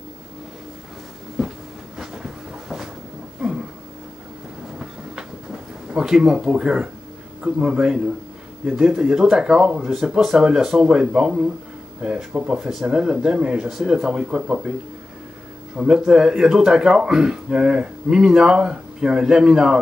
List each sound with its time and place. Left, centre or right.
1.4 s train: centre
2.0 s a sound: centre
5.9 s speech: centre
14.0 s speech: centre
15.8 s speech: centre